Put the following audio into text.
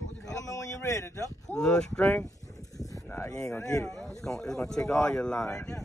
Call me when you're ready, duck. Little string. Nah, you ain't gonna get it. It's gonna take all your line.